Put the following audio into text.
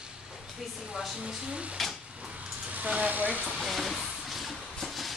Queasy washing machine. So how it works is